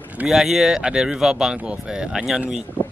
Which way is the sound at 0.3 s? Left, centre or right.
Centre.